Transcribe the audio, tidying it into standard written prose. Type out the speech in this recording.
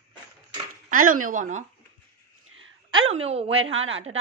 အဲ့လိုမျိုးပေါ့နော်။အဲ့လိုမျိုးဝယ်ထားတာ။